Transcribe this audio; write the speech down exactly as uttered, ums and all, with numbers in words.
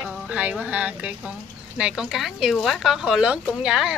Ồ, hay quá ha, cái con này con cá nhiều quá, con hồ lớn cũng nhá.